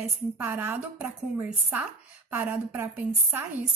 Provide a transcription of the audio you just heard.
Parado para conversar, parado para pensar isso.